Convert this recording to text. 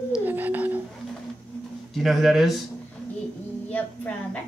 Do you know who that is? Yep, from